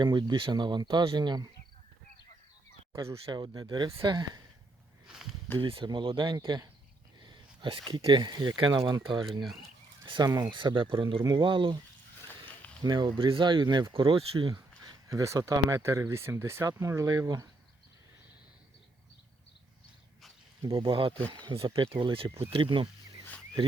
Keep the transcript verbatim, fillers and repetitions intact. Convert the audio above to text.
Більше навантаження. Покажу ще одне деревце. Дивіться, молоденьке. А скільки, яке навантаження. Саме себе пронормувало. Не обрізаю, не вкорочую. Висота метр вісімдесят можливо. Бо багато запитували, чи потрібно.